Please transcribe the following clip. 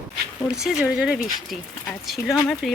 পড়ছে জোরে জোরে বৃষ্টি, আর ছিল আমার।